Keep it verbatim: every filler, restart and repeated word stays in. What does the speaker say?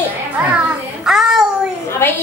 अब।